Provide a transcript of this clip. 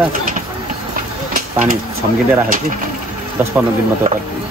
पानी छम्किँदै राखेपछि 10-15 दिनमा त्यो।